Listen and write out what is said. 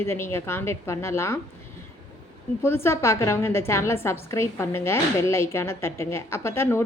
இதை நீங்கள் காண்டாக்ட் பண்ணலாம். புதுசாக பார்க்குறவங்க இந்த சேனலை சப்ஸ்கிரைப் பண்ணுங்கள், பெல் ஐக்கானை தட்டுங்க. அப்போ தான்.